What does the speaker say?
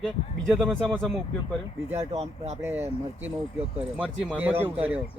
કે બીજા તમે શામાં શામાં ઉપયોગ કર્યો? બીજા તો આપણે મરચીમાં ઉપયોગ કર્યો. કેળામાં મરચીમાં, એમાં કેવું છે? કર્યો.